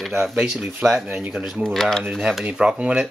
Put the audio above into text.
Basically flat, and you can just move around and didn't have any problem with it.